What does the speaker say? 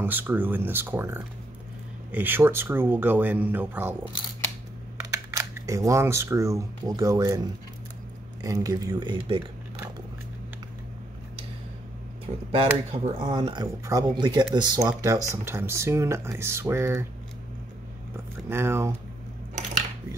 Screw in this corner. A short screw will go in, no problem. A long screw will go in and give you a big problem. Throw the battery cover on. I will probably get this swapped out sometime soon, I swear. But for now,